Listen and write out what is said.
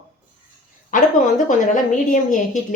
அடுப்பை வந்து கொஞ்சம் நல்லா மீடியம் ஹீட்லேயே.